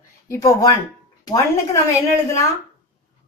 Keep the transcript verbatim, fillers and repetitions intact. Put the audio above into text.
இப்போ ஒன் ஒன்னுக்கு நம்ம என்ன எழுதலாம்?